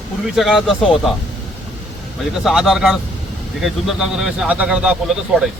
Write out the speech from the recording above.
पूर्वीच्या काळात जसं होता, म्हणजे कसं आधार कार्ड, जे काही जुन्नर तालुका रहिवासी आधार कार्ड दाखवलं तर सोडायचं.